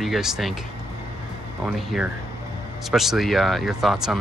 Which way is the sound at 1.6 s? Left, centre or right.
Centre.